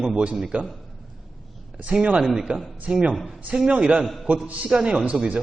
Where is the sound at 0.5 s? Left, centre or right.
Right.